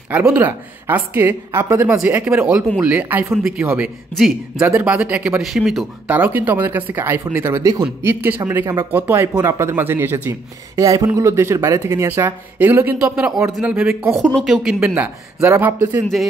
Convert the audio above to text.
আর বন্ধুরা, আজকে আপনাদের মাঝে একেবারে অল্প মূল্যে আইফোন বিক্রি হবে। জি, যাদের বাজেট একেবারে সীমিত তারাও কিন্তু আমাদের কাছ থেকে আইফোন নিতে পারবে। দেখুন, ঈদকে সামনে রেখে আমরা কত আইফোন আপনাদের মাঝে নিয়ে এসেছি। এই আইফোনগুলো দেশের বাইরে থেকে নিয়ে আসা, এগুলো কিন্তু আপনারা অরিজিনাল ভেবে কখনো কেউ কিনবেন না। যারা ভাবতেছেন যে এই